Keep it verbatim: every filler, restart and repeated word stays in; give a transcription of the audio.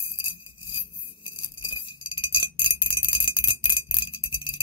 (no speech)